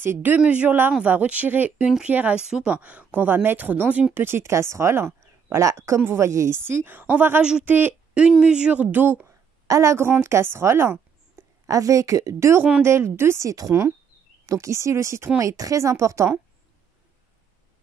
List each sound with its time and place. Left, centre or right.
0.0 s speech: right
0.4 s speech: centre
1.9 s speech: centre
2.1 s speech: centre
8.1 s speech: centre
9.7 s a woman's voice: right